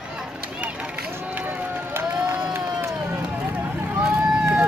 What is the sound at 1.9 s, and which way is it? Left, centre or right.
Crowd, right.